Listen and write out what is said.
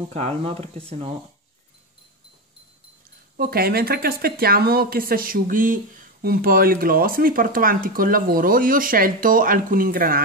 Calma, perché sennò. Ok, mentre che aspettiamo che si asciughi un po' il gloss, mi porto avanti col lavoro. Io ho scelto alcuni ingranaggi.